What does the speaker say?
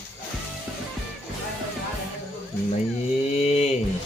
นี่